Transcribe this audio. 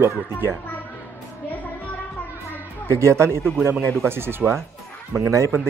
Kegiatan itu guna mengedukasi siswa mengenai pentingnya.